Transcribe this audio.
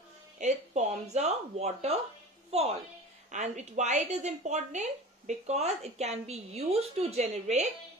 It forms a waterfall. And why it is important? Because it can be used to generate